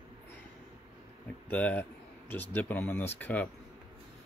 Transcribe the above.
Like that. Just dipping them in this cup.